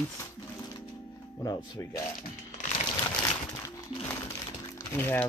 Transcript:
What else we got? We have